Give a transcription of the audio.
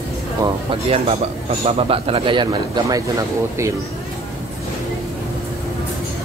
Oh, pag yan, pagbababa talaga yan, gamay ko nag-utin.